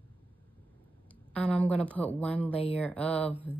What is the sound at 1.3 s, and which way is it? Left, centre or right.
A woman's voice, centre.